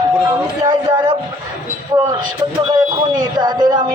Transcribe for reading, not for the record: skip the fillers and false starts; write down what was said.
আমি চাই যারা সত্যকারে খুনি তাদের আমি।